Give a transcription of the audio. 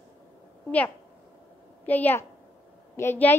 Yeah.